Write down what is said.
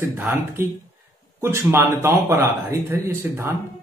सिद्धांत की कुछ मान्यताओं पर आधारित है ये सिद्धांत।